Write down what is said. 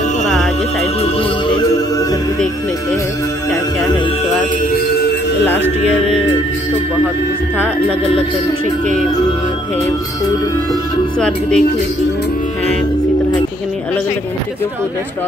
थोड़ा आगे साइड में घूम ले, उधर भी देख लेते हैं क्या क्या है इस बार। लास्ट ईयर तो बहुत कुछ था, अलग अलग कंट्री के थे फूड। इस बार भी देख लेती हूँ, हैं उसी तरह के नहीं, अलग अलग कंट्री के फूड स्टॉल।